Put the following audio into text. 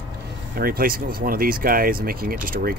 and replacing it with one of these guys and making it just a regular.